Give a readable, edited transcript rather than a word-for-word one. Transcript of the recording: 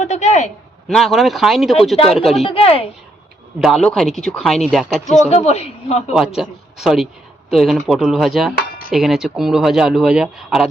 তোকে? না, এখন আমি খাইনি তো কচুর তরকারি, ডালও খাইনি, কিছু খাইনি, দেখাচ্ছি। ও আচ্ছা সরি। তো এখানে পটল ভাজা, এখানে হচ্ছে কুমড়ো ভাজা, আলু ভাজা, আর।